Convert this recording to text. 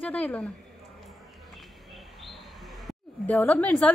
येयलो ना. डेवलपमेंट जालें.